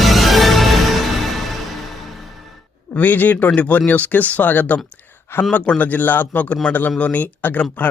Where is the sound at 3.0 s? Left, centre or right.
Left.